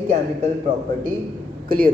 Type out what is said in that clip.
Chemical property clear.